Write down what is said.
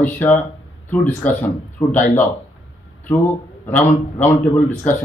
Through discussion, through dialogue, through round table discussion.